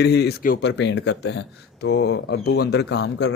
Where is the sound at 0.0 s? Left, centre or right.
Left.